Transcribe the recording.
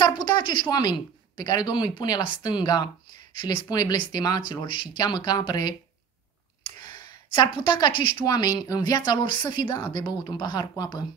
S-ar putea acești oameni pe care Domnul îi pune la stânga și le spune blestemaților și cheamă capre, s-ar putea ca acești oameni în viața lor să fi dat de băut un pahar cu apă.